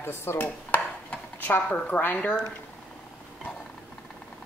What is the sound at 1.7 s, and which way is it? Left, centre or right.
Speech, left.